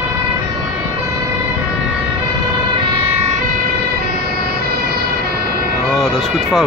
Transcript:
Oh, dat is goed fout.